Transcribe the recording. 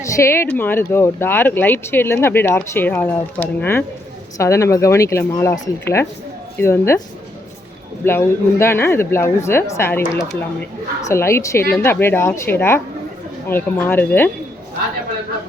Shade மாறுதோ, dark light ஷேட்லேருந்து அப்படியே dark shade ஆகாது பாருங்கள். ஸோ அதை நம்ம கவனிக்கல மாலா சில்கில். இது வந்து முந்தான, இது ப்ளவுஸு, சாரீ உள்ள ஃபுல்லாமே. ஸோ லைட் ஷேட்லேருந்து அப்படியே டார்க் ஷேடாக உங்களுக்கு மாறுது.